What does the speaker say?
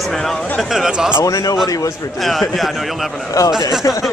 Man. That's awesome. I want to know what he whispered to you. Yeah, no, you'll never know. Oh, okay.